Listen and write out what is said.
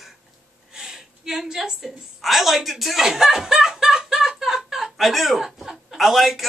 Young Justice. I liked it too. I do. I like.